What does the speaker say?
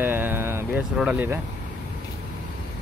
BS ರೋಡಲ್ಲಿದೆ.